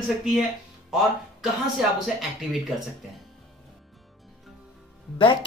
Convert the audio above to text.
सकती है और कहां से आप उसे एक्टिवेट कर सकते हैं। बैक।